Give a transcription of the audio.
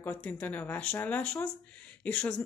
Kattintani a vásárláshoz, és az.